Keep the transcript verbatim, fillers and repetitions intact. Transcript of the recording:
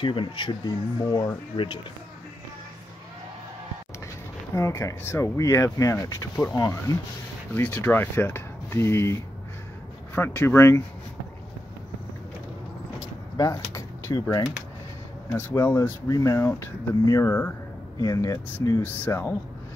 Tube, and it should be more rigid. Okay, so we have managed to put on, at least a dry fit, the front tube ring, back tube ring, as well as remount the mirror in its new cell.